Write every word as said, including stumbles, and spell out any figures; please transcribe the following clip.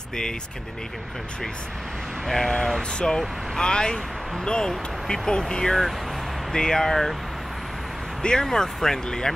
The Scandinavian countries. Uh, so I note people here, they are they are more friendly. I'm